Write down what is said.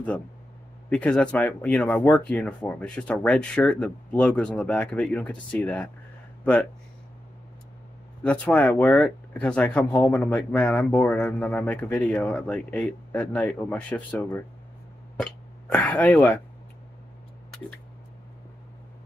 Them because that's my, you know, my work uniform. It's just a red shirt, the logo's on the back of it. You don't get to see that. But that's why I wear it, because I come home and I'm like, man, I'm bored, and then I make a video at like 8 at night when my shift's over. Anyway.